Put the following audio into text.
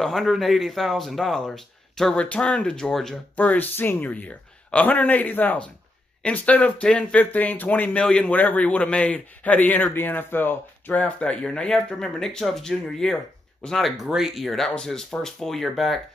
$180,000 to return to Georgia for his senior year. $180,000 instead of 10, 15, 20 million, whatever he would have made had he entered the NFL draft that year. Now, you have to remember, Nick Chubb's junior year was not a great year. That was his first full year back.